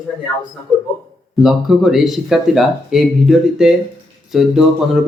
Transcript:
বিষয় নিয়ে আলোচনা করব। লক্ষ্য করে শিক্ষার্থীরা, এই ভিডিওটিতে 14-15।